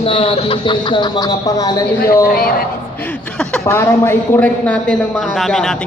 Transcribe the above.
Na details ng mga pangalan ninyo para mai-correct natin ng maaga. Ang dami nating